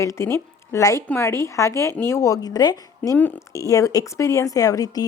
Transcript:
ಹೇಳ್ತೀನಿ. ಲೈಕ್ ಮಾಡಿ, ಹಾಗೆ ನೀವು ಹೋಗಿದ್ರೆ ನಿಮ್ಮ ಎಕ್ಸ್ಪೀರಿಯನ್ಸ್ ಯಾವ ರೀತಿ.